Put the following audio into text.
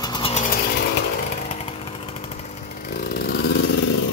(no speech)